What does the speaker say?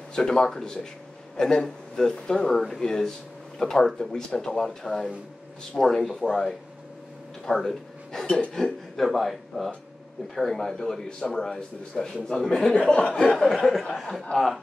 So democratization. And then the third is the part that we spent a lot of time this morning before I departed, thereby impairing my ability to summarize the discussions on the manual.